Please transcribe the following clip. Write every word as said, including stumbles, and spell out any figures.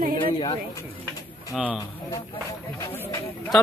Oh.